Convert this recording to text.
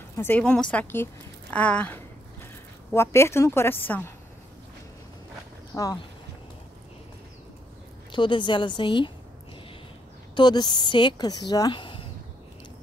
Mas aí eu vou mostrar aqui o aperto no coração. Ó. Todas elas aí. Todas secas já.